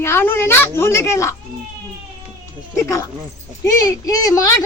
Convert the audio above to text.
యానునైనా నూనె తిక్కల. ఇది మాట.